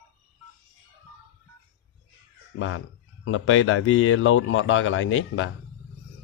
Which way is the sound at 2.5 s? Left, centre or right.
Left.